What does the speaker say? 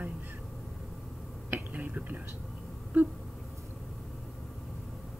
Hey, let me boop your nose. Boop.